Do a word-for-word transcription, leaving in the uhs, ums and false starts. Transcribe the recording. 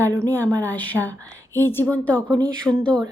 কারণে আমার আশা। এই জীবন তখনই সুন্দর।